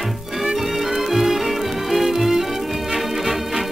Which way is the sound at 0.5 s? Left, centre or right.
Centre.